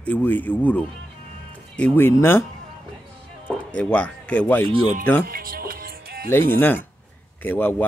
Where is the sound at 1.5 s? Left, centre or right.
Centre.